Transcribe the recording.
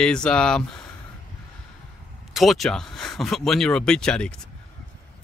Is torture when you're a beach addict.